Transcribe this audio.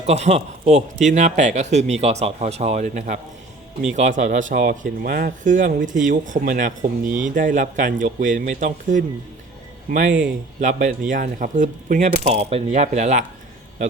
ก็โอ้ที่น่าแปลกก็คือมีกสทชด้วยนะครับ มีกสทช เขียนว่าเครื่องวิทยุคมนาคมนี้ได้รับการยกเว้นไม่ต้องขึ้น ไม่รับใบอนุญาตนะครับคือพูดง่ายๆไปขอใบอนุญาตไปแล้วล่ะ แล้ว